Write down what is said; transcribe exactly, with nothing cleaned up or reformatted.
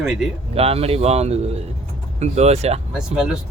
ఇది. కామెడీ బాగుంది దోశ. స్మెల్.